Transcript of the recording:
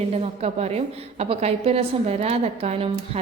ഉണ്ടെന്നൊക്കെ പറയും. അപ്പോൾ കയ്പ്പ് രസം വരാതെക്കാനും.